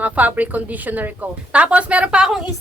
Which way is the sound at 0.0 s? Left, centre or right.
Right.